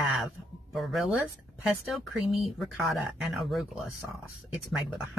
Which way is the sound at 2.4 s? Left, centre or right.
Centre.